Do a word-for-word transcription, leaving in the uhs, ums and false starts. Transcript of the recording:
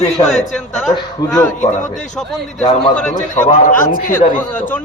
হয়েছেন তারা একটা সুযোগ করা হয়েছে, ইতিমধ্যেই শপথ নিতে শুরু যার মাধ্যমে করেছেন এবং সবার আজকে অংশীদারিত্ব।